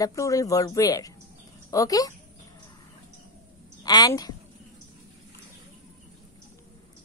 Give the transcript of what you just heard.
The plural verb were. Okay, and